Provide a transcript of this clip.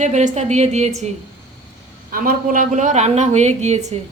বেরেস্তা দিয়ে দিয়েছি। আমার পোলাওগুলো রান্না হয়ে গিয়েছে।